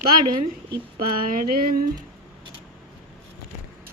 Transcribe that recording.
이빨은.